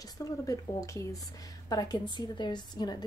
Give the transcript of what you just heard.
Just a little bit orkies, but I can see that there's, you know,